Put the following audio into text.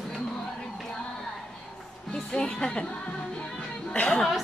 He's singing.